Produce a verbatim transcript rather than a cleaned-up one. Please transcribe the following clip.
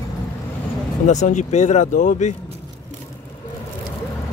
Fundação de pedra adobe.